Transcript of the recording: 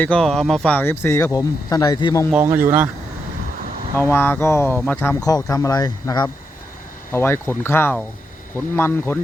ก็เอามาฝาก FC ครับผมท่านใดที่มองๆกันอยู่นะ เอามาก็มาทำคอกทำอะไรนะครับ เอาไว้ขนข้าว ขนมันขน